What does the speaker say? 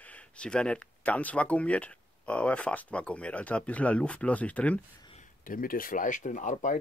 Sie werden nicht ganz vakuumiert, aber fast vakuumiert. Also ein bisschen Luft lasse ich drin, damit das Fleisch drin arbeitet.